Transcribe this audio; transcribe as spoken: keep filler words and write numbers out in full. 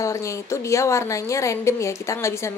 Colornya itu dia warnanya random ya, kita nggak bisa.